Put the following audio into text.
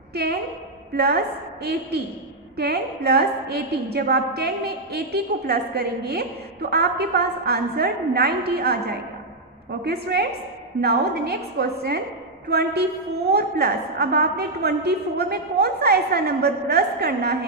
10 plus 80, 10 plus 80, जब आप 10 में 80 को प्लस करेंगे तो आपके पास आंसर 90 आ जाएगा। Okay students, now the next question, 24 plus, अब आपने 24 में कौन सा ऐसा नंबर प्लस करना है?